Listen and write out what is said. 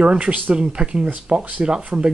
You're interested in picking this box set up from Big